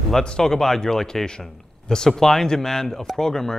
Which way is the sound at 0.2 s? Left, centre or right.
Left.